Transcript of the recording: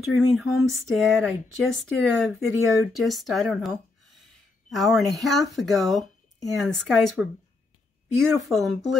Dreaming Homestead. I just did a video just, I don't know, hour and a half ago, and the skies were beautiful and blue.